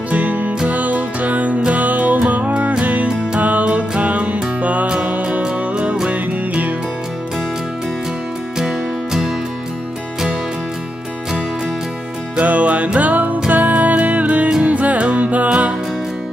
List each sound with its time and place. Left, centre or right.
0.1 s music: right
5.2 s music: right
8.5 s music: centre
12.4 s music: right